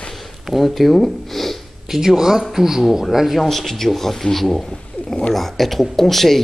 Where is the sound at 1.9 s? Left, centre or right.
Centre.